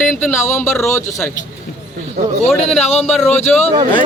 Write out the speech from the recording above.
14th November రోజు, sorry, 14th November రోజు.